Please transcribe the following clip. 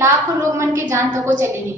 लाखों लोग मन के जान तको चले गे।